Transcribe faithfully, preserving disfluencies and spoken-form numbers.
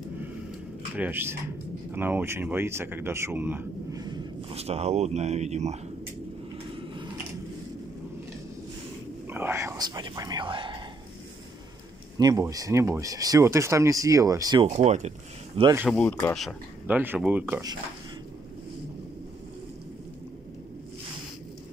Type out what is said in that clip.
Прячься. Она очень боится, когда шумно. Просто голодная, видимо. Ой, Господи помилуй. Не бойся, не бойся. Все, ты ж там не съела. Все, хватит. Дальше будет каша. Дальше будет каша.